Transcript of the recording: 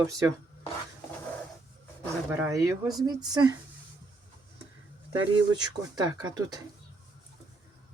Все. Забираю його звідси в тарілочку. Так, а тут.